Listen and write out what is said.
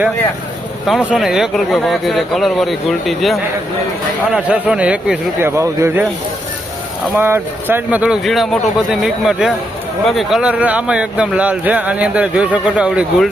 301 રૂપિયા ભાવ થયો છે. કલરવાળી ગુલટી છે. આના 621 રૂપિયા ભાવ થયો છે. આમાં સાઈડમાં થોડુંક ઝીણા મોટું બધી મિક્સમાં છે, બાકી કલર આમાં એકદમ લાલ છે. આની અંદર જોઈ શકો છો આવડી ગુલ.